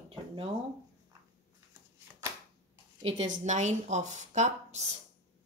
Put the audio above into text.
To know. It is Nine of Cups.